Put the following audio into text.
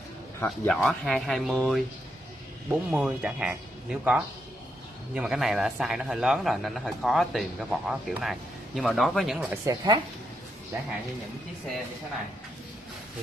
Hoặc vỏ 220 40 chẳng hạn nếu có. Nhưng mà cái này là size nó hơi lớn rồi nên nó hơi khó tìm cái vỏ kiểu này. Nhưng mà đối với những loại xe khác, chẳng hạn như những chiếc xe như thế này.